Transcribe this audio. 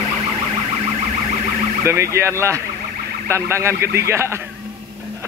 Demikianlah tantangan ketiga.